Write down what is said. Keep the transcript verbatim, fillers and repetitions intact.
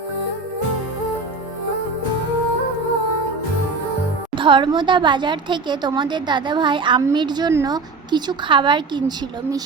ধর্মদা বাজার থেকে তোমাদের দাদাভাই আম্মির জন্য কিছু খাবার কিনছিল।